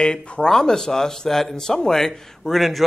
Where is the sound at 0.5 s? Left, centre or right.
Centre.